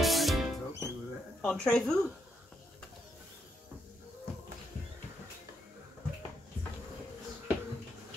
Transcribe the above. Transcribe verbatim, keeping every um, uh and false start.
I can't help you with that. Entrez-vous.